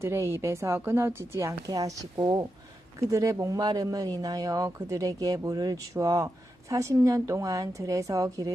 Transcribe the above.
그들의 입에서 끊어지지 않게 하시고 그들의 목마름을 인하여 그들에게 물을 주어 40년 동안 들에서.